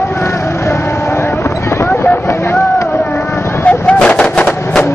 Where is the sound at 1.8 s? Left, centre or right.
Left.